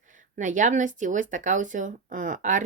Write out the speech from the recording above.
В наявності ось така ось.